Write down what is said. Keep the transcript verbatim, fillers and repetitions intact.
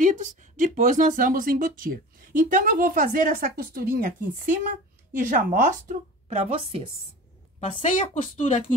Depois nós vamos embutir. Então, eu vou fazer essa costurinha aqui em cima e já mostro pra vocês. Passei a costura aqui.